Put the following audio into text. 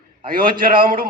Ayodhya Ramudu.